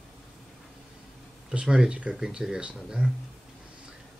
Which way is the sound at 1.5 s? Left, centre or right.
Centre.